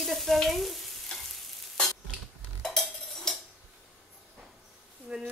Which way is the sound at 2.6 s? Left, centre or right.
Centre.